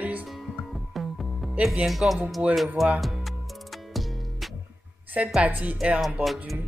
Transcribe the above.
Et bien, comme vous pouvez le voir, cette partie est en bordure.